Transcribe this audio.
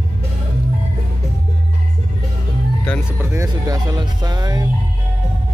Dan sepertinya sudah selesai.